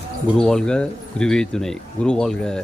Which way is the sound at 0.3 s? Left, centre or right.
Centre.